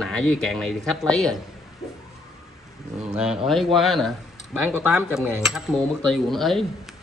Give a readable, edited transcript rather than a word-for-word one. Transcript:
Nạ với càng này thì khách lấy rồi. Nè, ế quá nè, bán có 800 ngàn khách mua mất tiêu cũng ế.